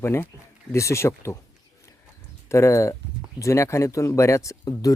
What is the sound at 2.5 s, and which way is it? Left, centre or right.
Speech, left.